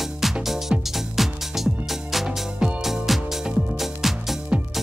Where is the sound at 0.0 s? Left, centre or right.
Centre.